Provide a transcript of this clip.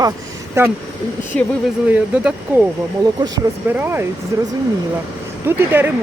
Там ще вивезли додатково, молоко ж розбирають, зрозуміло. Тут іде ремонт.